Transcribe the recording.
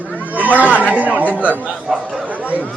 దింపడం అన్నట్టు దింపుతారు.